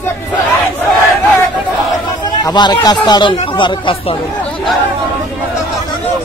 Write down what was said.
Abar ekka start on, abar ekka start on.